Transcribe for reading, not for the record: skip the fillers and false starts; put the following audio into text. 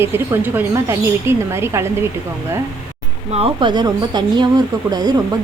சேர்த்துட்டு கொஞ்சம் கொஞ்சமாக தண்ணி விட்டு இந்த மாதிரி கலந்து விட்டுக்கோங்க. மாவு பதம் ரொம்ப தண்ணியாகவும் இருக்கக்கூடாது, ரொம்ப.